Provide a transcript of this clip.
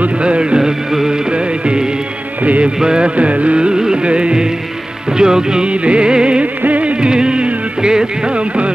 तड़प रहे थे बहल गए, जो गिरे थे गिर के संभल।